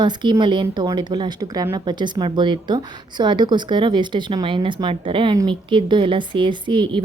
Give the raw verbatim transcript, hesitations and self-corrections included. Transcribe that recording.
ಸ್ಕೀಮಲ್ಲಿ ಏನು ತೊಗೊಂಡಿದ್ವಲ್ಲ, ಅಷ್ಟು ಗ್ರಾಮ್ನ ಪರ್ಚೇಸ್ ಮಾಡ್ಬೋದಿತ್ತು. ಸೊ ಅದಕ್ಕೋಸ್ಕರ ವೇಸ್ಟೇಜ್ನ ಮೈನಸ್ ಮಾಡ್ತಾರೆ. ಆ್ಯಂಡ್ ಮಿಕ್ಕಿದ್ದು ಎಲ್ಲ ಸೇರಿಸಿ.